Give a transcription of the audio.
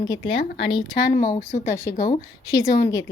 घेतल्या आणि छान मऊसूत असे गहू शिजवून घेतले.